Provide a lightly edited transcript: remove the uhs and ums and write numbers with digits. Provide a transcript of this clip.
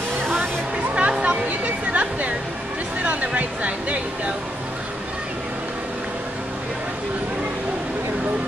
On your crisscross, you can sit up there. Just sit on the right side. There you go.